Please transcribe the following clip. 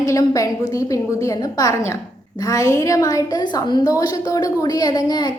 എങ്കിലും പെൺബുദ്ധി പിൻബുദ്ധി എന്ന് പറഞ്ഞ ധൈര്യമായിട്ട് സന്തോഷത്തോടു കൂടി അതങ്ങ്.